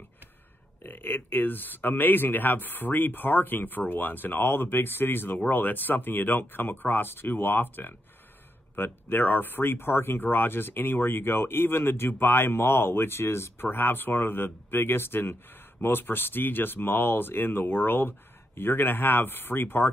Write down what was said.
It is amazing to have free parking for once in all the big cities of the world. That's something you don't come across too often. But there are free parking garages anywhere you go, even the Dubai Mall, which is perhaps one of the biggest and most prestigious malls in the world. You're going to have free parking.